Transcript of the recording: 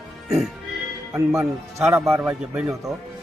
હનુમાન 12:30 વાગે બન્યો હતો.